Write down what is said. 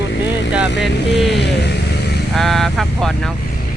จุดนี้จะเป็นที่ พักผ่อนเนาะ